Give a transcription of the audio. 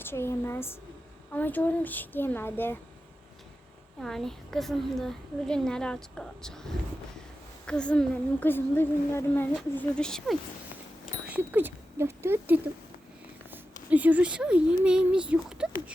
Yeməz. Amma gördüm ki, yemədi. Yəni qızımdır. Bu günləri ac qalacaq. Qızım benim, qızım bu günləri məni üzürsən. Yaxşı qızım, yatdı dedim. Üzürsən, yeməyimiz yoxdur.